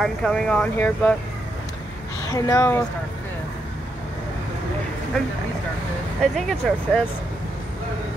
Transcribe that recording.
I'm coming on here, but I know. I think it's our fifth.